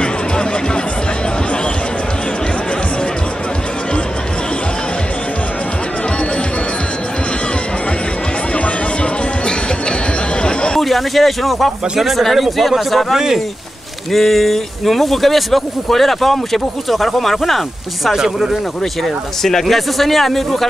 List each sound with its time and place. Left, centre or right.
8.5 s music: left
10.4 s a sound: left
10.8 s speech: centre
13.1 s speech: centre
14.1 s speech: centre
18.1 s speech: centre
19.4 s speech: centre